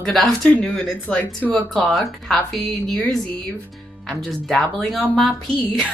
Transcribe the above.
Good afternoon. It's like 2 o'clock. Happy New Year's Eve. I'm just dabbling on my pee.